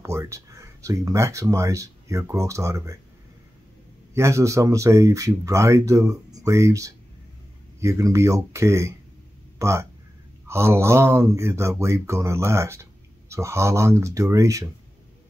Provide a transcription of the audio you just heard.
Upwards. So you maximize your growth out of it. Yes, as someone say, if you ride the waves, you're going to be okay. But how long is that wave going to last? So how long is the duration?